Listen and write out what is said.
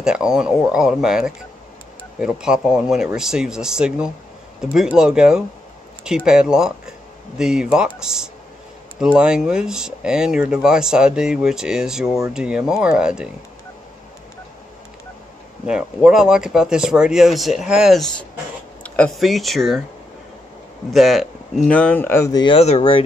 That on or automatic. It'll pop on when it receives a signal. The boot logo, keypad lock, the Vox, the language, and your device ID, which is your DMR ID. Now, what I like about this radio is it has a feature that none of the other